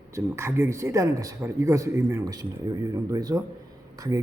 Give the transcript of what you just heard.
좀 가격이 세다는 것을 바로 이것을 의미하는 것입니다. 요 정도에서 가격이.